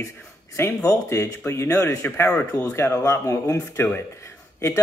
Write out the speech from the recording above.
Same voltage, but you notice your power tool's got a lot more oomph to it. It